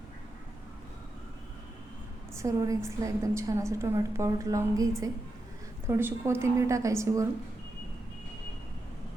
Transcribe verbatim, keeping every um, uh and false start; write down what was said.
सर्व रिंग्सला एकदम छान असं टोमॅटो पावडर लावून घ्यायचं आहे. थोडीशी कोथिंबीर टाकायची वरून.